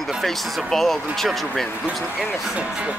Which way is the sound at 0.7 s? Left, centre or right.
Centre.